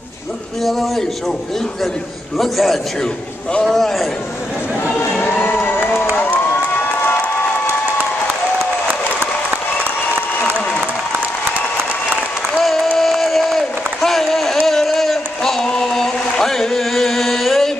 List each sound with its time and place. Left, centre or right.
0.7 s a man's voice: centre
2.3 s a man's voice: centre
6.1 s cheering: left
8.8 s applause: right
12.9 s a sound: centre